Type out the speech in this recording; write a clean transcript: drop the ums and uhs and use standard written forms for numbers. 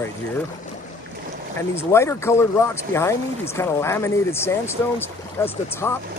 Right here. And these lighter colored rocks behind me, these kind of laminated sandstones, that's the top